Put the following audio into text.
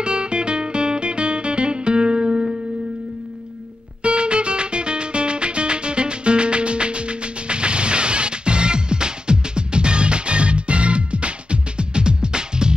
(no speech)